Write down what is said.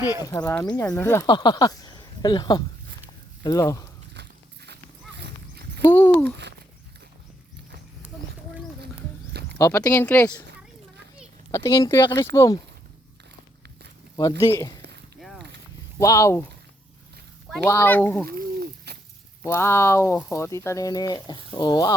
Marami niyan. Hello. Hello. Hello. Woo. Oh, patingin, Chris. Patingin, Kuya Chris Boom. Wadi. Wow. Wow. Wow. Oh, Tita Nene. Oh, wow.